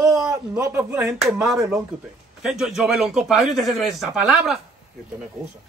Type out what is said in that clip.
No una gente más velón que usted. ¿Qué? Yo velón, compadre, usted se ve esa palabra. Y usted me excusa.